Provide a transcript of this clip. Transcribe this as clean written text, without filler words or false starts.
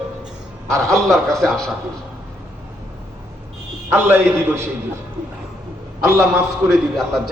আর আল্লাহর কাছে আশা করি, আল্লাহ এই দিব সেই দিব, আল্লাহ মাফ করে দিবে, আল্লাহ।